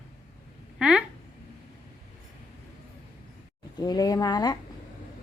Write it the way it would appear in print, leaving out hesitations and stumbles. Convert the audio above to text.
ฮะ เกเรมาแล้ว